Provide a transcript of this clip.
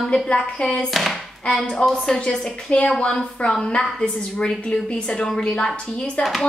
Lip Lacquers, and also just a clear one from MAC. This is really gloopy, so I don't really like to use that one.